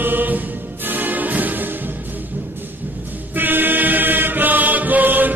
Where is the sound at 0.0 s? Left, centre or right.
Right.